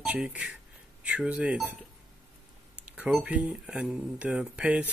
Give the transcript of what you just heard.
Choose it, copy and paste.